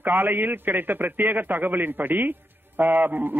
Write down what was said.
காலையில் கிடைத்த பிரத்யேக தகவலின்படி.